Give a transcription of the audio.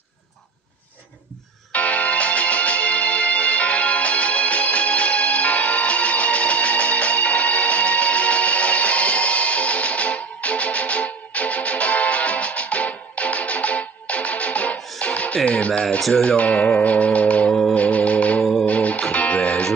Et maintenant, que vais-je?